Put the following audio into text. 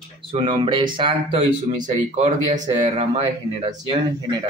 Su nombre es santo y su misericordia se derrama de generación en generación.